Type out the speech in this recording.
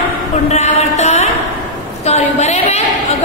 પુનરાવર્તન કર્યું, બરાબર?